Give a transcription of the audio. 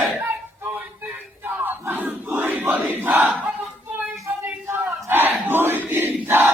1 2 3 4। 2 1 2 3 4। 1 2 3 4।